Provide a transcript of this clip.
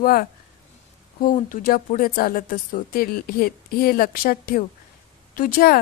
होऊन तुझ्या पुढे चालत असतो, हे लक्षात ठेव. तुझ्या.